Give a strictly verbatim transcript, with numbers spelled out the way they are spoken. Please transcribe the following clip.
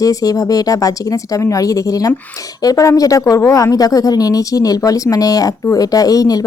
সেইভাবে এটা বাজছে কিনা সেটা আমি নাড়িয়ে দেখে নিলাম। এরপর আমি যেটা করব, আমি দেখো এখানে নিয়ে নিয়েছি নেল পলিশ, মানে একটু এটা এই নেল।